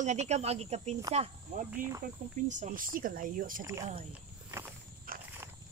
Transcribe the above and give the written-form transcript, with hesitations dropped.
Nga di ka maagi ka pinsa. Magi kag kumpinsa. Isi kalayo sa di ay.